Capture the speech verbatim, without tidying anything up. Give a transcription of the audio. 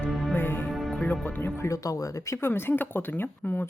걸렸거든요. 걸렸다고 해야 돼. 피부염이 생겼거든요. 뭐.